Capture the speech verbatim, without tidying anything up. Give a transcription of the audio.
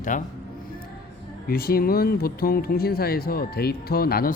유심은 보통 통신사에서 데이터 나눠.